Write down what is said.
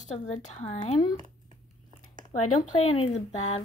Of the time. But I don't play any of the bad